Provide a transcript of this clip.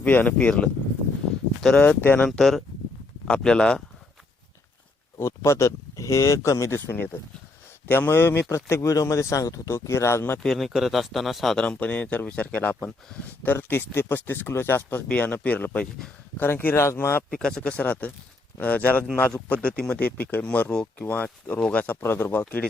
बियाणं पेरलं तर त्यानंतर आपल्याला उत्पादन हे कमी दिसून येतं. त्यामुळे मी प्रत्येक व्हिडिओमध्ये सांगत होतो की राजमा पेरणी करत असताना साधारणपणे जर विचार केला आपण तर 30 ते 35 किलोच्या आसपास बियाणं पेरलं पाहिजे. कारण की राजमा पिकाचं कसं राहतं, जरा नाजूक पद्धतीमध्ये पीक आहे, मर रोग किंवा रोगाचा प्रादुर्भाव, किडी.